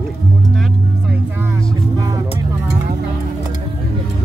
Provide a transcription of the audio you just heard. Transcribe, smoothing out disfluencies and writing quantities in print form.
คุณแนทใส่จานปลาไม่ปลาร้าครับ